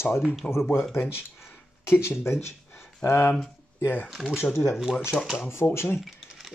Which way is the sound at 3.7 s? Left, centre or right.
Left.